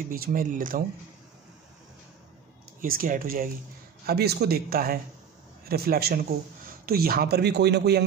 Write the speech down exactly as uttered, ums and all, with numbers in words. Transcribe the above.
बीच में ले लेता हूँ, ये इसकी हाइट हो जाएगी। अभी इसको देखता है रिफ्लेक्शन को, तो यहाँ पर भी कोई ना कोई एंगल।